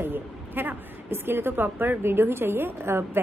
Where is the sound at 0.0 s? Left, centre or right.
Right.